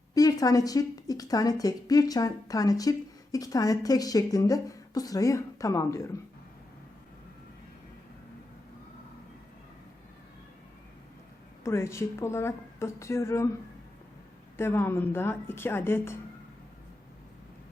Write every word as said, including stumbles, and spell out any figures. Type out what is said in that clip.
Bir tane çift, iki tane tek, bir tane çift, iki tane tek şeklinde bu sırayı tamamlıyorum. Buraya çift olarak batıyorum. Devamında iki adet.